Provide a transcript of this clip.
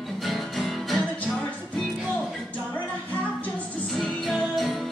And they charge the people $1.50 just to see you.